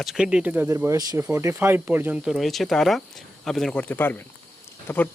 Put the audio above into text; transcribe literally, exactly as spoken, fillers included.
আজকের ডেটে তাদের বয়স ফোরটি ফাইভ পর্যন্ত রয়েছে, তারা আবেদন করতে পারবেন। তারপর।